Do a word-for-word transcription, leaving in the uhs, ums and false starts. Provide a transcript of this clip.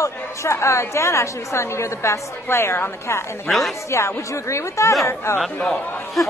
Uh, Dan actually was telling me you're the best player on the cat in the Really? cast. Yeah, would you agree with that? or? Oh. No, not at all.